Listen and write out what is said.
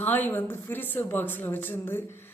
நாய் வந்து ஃப்ரீசர் பாக்ஸில் வச்சுருந்து.